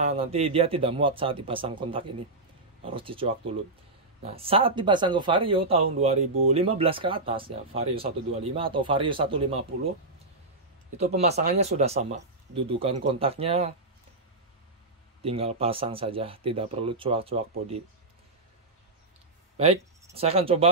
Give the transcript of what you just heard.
Nanti dia tidak muat saat dipasang kontak ini, harus dicuak dulu. Nah, saat dipasang ke Vario tahun 2015 ke atas ya, Vario 125 atau Vario 150, itu pemasangannya sudah sama. Dudukan kontaknya tinggal pasang saja, tidak perlu cuak-cuak bodi. Baik, saya akan coba.